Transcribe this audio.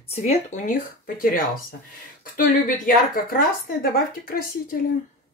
Цвет у них потерялся. Кто любит ярко-красный, добавьте красителя.